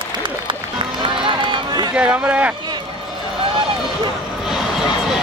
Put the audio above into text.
いけ、頑張れ。